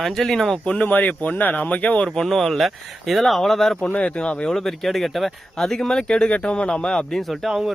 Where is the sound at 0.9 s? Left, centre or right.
Left.